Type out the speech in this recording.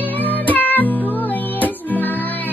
That boy is mine.